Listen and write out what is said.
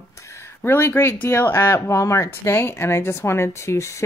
Really great deal at Walmart today, and I just wanted to share.